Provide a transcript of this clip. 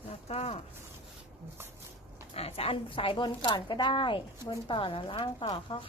แล้วก็ อาจจะอันสายบนก่อนก็ได้ บนต่อแล้วล่างต่อเข้า